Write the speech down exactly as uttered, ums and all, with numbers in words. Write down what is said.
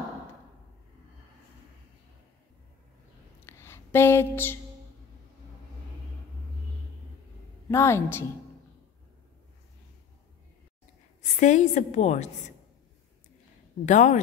Page ninety. Say the words. Garden.